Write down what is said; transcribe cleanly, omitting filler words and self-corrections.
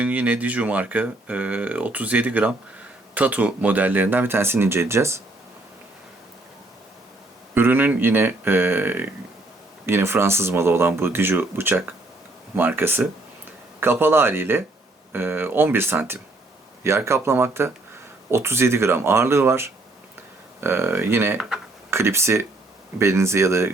Yine Diju marka 37 gram Tatu modellerinden bir tanesini inceleyeceğiz. Ürünün yine Fransız malı olan bu Diju bıçak markası kapalı haliyle 11 santim yer kaplamakta. 37 gram ağırlığı var. Yine klipsi belinize ya da